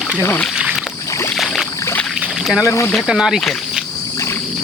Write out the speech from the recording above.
দেখুন, ক্যানালের মধ্যে একটা নারিকেল।